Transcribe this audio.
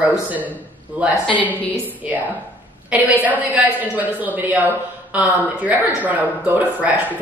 Gross and less. And in peace. Yeah. Anyways, I hope you guys enjoyed this little video. If you're ever in Toronto, go to Fresh because